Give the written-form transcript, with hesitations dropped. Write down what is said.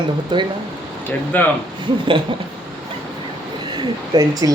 होतोय ना? एकदम. त्यांची.